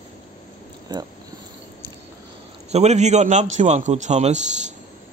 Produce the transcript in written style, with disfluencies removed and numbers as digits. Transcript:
Yeah. So what have you gotten up to, Uncle Thomas?